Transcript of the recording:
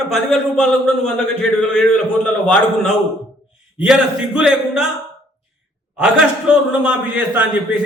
10,000 రూపాయలు కూడా నువ్వు 100 7,000 కోట్లలో వాడుకున్నావు. ఇవాళ సిగ్గు లేకుండా ఆగస్టులో రుణమాఫీ చేస్తా అని చెప్పేసి.